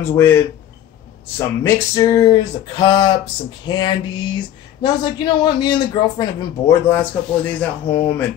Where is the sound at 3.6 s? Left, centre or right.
Centre.